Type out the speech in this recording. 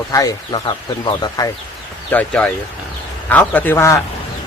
ไทยนะครับเพิ่นเว้าแต่ไทย จ่อยๆอยู่ เอาก็ถือว่า